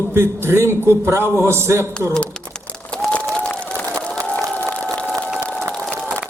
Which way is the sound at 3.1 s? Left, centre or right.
Left.